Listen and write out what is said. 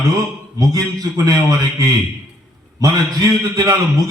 ముగించుకునే వరకు, మన జీవిత దినాలు.